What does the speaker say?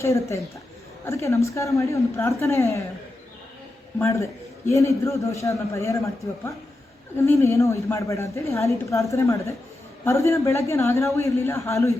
ಇರುತ್ತೆ ಅಂತ. ಅದಕ್ಕೆ ನಮಸ್ಕಾರ ಮಾಡಿ ಒಂದು ಪ್ರಾರ್ಥನೆ ಮಾಡಿದೆ. ಏನಿದ್ರೂ ದೋಷನ ಪರಿಹಾರ ಮಾಡ್ತೀವಪ್ಪ, ನೀನು ಏನೋ ಇದು ಮಾಡಬೇಡ ಅಂತೇಳಿ ಹಾಲಿಟ್ಟು ಪ್ರಾರ್ಥನೆ ಮಾಡಿದೆ. ಮರುದಿನ ಬೆಳಗ್ಗೆ ನಾಗರಾವು ಇರಲಿಲ್ಲ, ಹಾಲು.